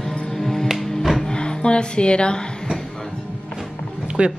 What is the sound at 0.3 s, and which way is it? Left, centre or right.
Music, centre.